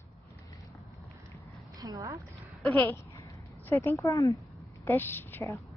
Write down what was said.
Hang left. Okay, so I think we're on this trail.